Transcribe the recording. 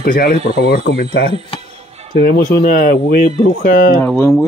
Especiales, por favor, comentar. Tenemos una bruja. Una.